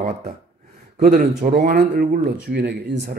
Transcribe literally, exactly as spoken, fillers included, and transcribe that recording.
나왔다. 그들은 조롱하는 얼굴로 주인에게 인사를.